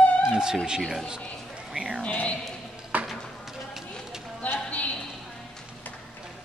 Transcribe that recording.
Let's see what she does.